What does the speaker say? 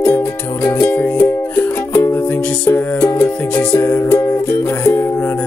Can be totally free. All the things she said, all the things she said, running through my head, running.